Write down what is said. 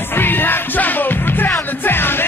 We have traveled from town to town.